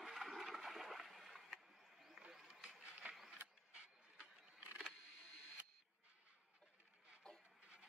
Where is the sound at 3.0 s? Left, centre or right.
Right.